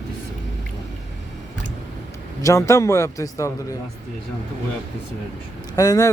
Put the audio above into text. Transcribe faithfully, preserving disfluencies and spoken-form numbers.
Abdesti. Bak. Janta mı boya abdesti aldırıyor? Lastiğe, jantı boya abdesti vermiş. Hani nerede?